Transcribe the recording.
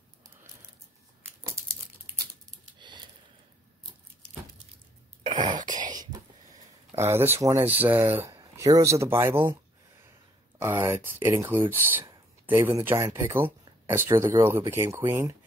Okay. This one is Heroes of the Bible. It includes David and the Giant Pickle, Esther the Girl Who Became Queen,